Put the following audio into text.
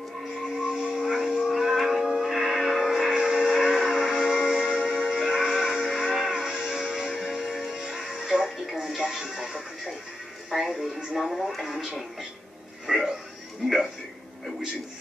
Dark eco injection cycle complete. Bio readings nominal and unchanged. Nothing. I was in.